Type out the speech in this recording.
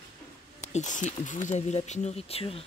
Ici, vous avez la petite nourriture.